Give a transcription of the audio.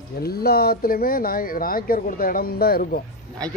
எல்லாத்துலேயுமே நாயக்கர் கொடுத்த இடம் தான் இருக்கும்.